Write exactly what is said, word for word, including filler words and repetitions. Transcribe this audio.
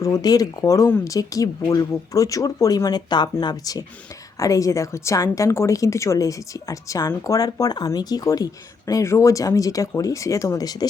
রোদের গরম যে কি বলবো, প্রচুর পরিমাণে তাপ নামছে। আর এই যে দেখো, চান টান করে কিন্তু চলে এসেছি। আর চান করার পর আমি কি করি, মানে রোজ আমি যেটা করি সেটা তোমাদের সাথে।